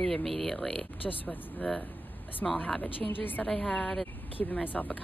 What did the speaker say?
Immediately, just with the small habit changes that I had, keeping myself